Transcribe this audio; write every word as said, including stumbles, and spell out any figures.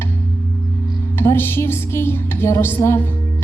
Барщівський Ярослав.